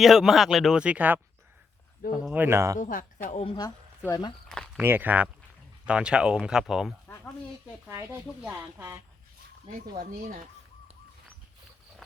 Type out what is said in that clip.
เยอะมากเลยดูสิครับ ดู โอ้ยหนอ ดูผักชะอมเขาสวยไหม เนี่ยครับ ตอนชะอมครับผม ผักเขามีเก็บขายได้ทุกอย่างค่ะ ในสวนนี้นะ